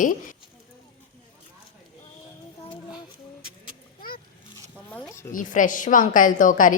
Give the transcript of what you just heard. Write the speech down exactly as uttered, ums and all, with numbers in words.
ఈ fresh వంకాయలతో curry.